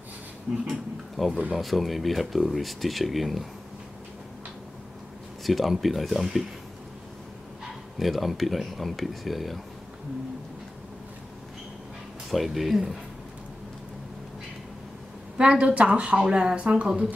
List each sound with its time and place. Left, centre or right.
0.7 s speech: centre
5.4 s speech: centre
8.0 s speech: centre
12.3 s speech: centre
15.3 s speech: right